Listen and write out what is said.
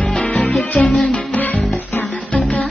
Jangan salah sangka.